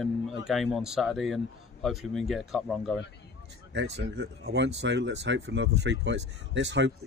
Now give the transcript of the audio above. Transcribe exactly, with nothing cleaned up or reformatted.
A game on Saturday, and hopefully we can get a cup run going. Excellent. I won't say let's hope for another three points. Let's hope.